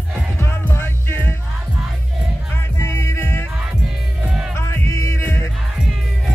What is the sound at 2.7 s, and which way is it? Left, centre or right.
Music, left.